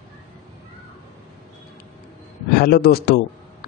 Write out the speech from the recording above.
Hello दोस्तों।